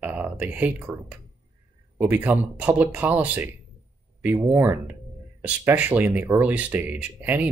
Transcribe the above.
the hate group, will become public policy. Be warned, especially in the early stage, any